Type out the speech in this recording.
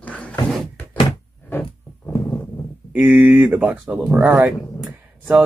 The box fell over. Alright. So